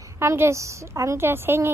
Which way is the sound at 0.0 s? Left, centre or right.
Centre.